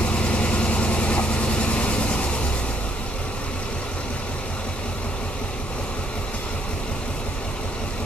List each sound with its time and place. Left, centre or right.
0.1 s vehicle: centre